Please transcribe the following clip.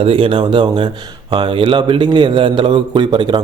ஏன்னா வந்து அவங்க எல்லா பில்டிங்லேயும் எந்த அளவுக்கு குழி பறிக்கிறாங்க.